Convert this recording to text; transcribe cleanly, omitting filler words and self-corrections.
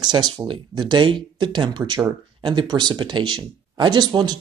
Successfully the day, the temperature, and the precipitation. I just wanted